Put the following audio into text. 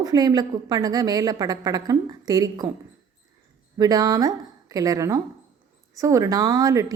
ஃப்ளேமில் குக் பண்ணுங்கள். மேலே படக் படக்குன்னு தெரிக்கும். விடாமல் கிளறணும். ஸோ ஒரு 4.